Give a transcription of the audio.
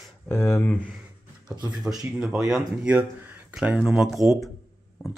Ich habe so viele verschiedene Varianten hier. Kleine Nummer grob und